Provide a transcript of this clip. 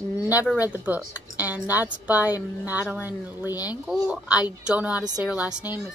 Never read the book, and that's by Madeleine L'Engle. I don't know how to say her last name.